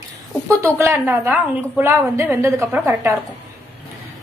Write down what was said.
உப்பு தூக்கலாக இருந்தால் தான் உங்களுக்கு புலாவ் வந்து வெந்ததுக்கப்புறம் கரெக்டாக இருக்கும்.